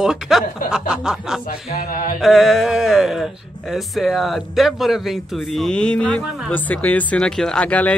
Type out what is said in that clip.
Boca. Sacanagem. É, essa é a Débora Venturini. Você conhecendo aqui a galera.